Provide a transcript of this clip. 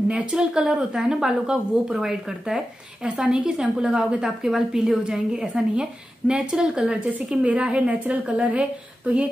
Natural colour होता है ना बालों का, वो प्रोवाइड करता है। ऐसा नहीं कि शैम्पू लगाओगे तो आपके बाल पीले हो जाएंगे, ऐसा नहीं है। नेचुरल कलर, जैसे कि मेरा है नेचुरल कलर है, तो ये।